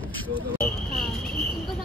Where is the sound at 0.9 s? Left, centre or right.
Centre.